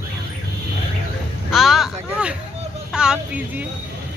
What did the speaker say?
आप पीजिए।